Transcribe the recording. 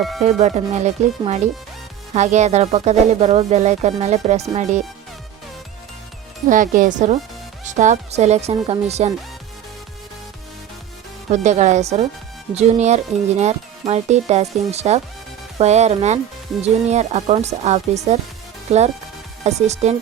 Subscribe button ಮೇಲೆ click ಮಾಡಿ. ಹಾಗೆ ಅದರ ಪಕ್ಕದಲ್ಲಿ ಬರುವ ಬೆಲ್ ಐಕನ್ ಮೇಲೆ ಪ್ರೆಸ್ ಮಾಡಿ. ಇಲಾಖೆ ಹೆಸರು staff selection commission. ಹುದ್ದೆಗಳ ಹೆಸರು junior engineer, multi tasking staff, fireman, junior accounts officer, clerk, assistant.